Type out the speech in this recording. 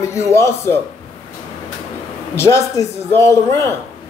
to you also. Justice is all around.